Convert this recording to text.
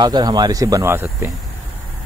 आकर हमारे से बनवा सकते हैं।